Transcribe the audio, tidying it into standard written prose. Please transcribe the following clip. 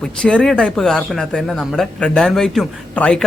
ചെറിയ ടൈപ്പ് കാർപ്പിനകത്ത് തന്നെ നമ്മുടെ റെഡ് ആൻഡ് വൈറ്റും ട്രൈ.